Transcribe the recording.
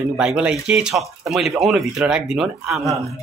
भाइको लागि केही छ, मैले आउनु भित्र राखिदिनु भने आमा।